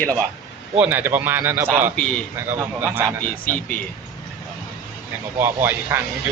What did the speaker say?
แล้ววะ โอ้น่าจะประมาณนั้นนะพ่อ 3 ปี นะครับผม ประมาณ3 ปี 4 ปี เนี่ยมาพ่ออีกครั้งอยู่